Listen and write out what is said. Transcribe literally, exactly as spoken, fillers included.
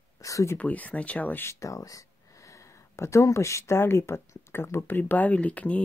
судьбы сначала считалась. Потом посчитали, как бы прибавили к ней.